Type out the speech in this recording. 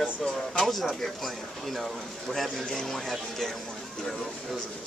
I was just out there playing. You know, what happened in game one happened in game one. You know, it was a